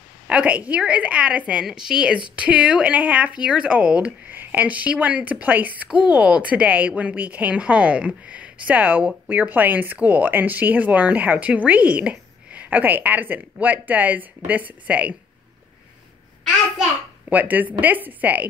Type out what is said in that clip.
Okay, here is Addison. She is 2.5 years old, and she wanted to play school today when we came home. So we are playing school, and she has learned how to read. Okay, Addison, what does this say? Asset. What does this say?